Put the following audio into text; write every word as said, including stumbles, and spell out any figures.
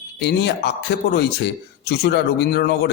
এ নিয়ে আক্ষেপও রয়েছে চুঁচুড়া রবীন্দ্রনগরে।